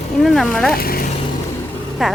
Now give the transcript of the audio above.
ഇന്ന് നമ്മൾ.